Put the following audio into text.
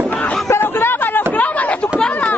Pero grábalo, grábale su cara.